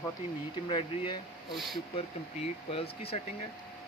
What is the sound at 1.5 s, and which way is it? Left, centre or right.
Speech, centre.